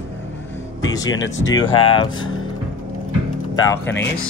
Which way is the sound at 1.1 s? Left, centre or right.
Left.